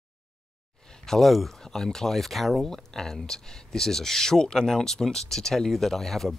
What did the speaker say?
Hello, I'm Clive Carroll, and this is a short announcement to tell you that I have a